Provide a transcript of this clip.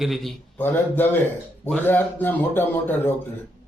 કરી હતી? ભરત દવે, ગુજરાતના મોટા મોટા ડોક્ટર.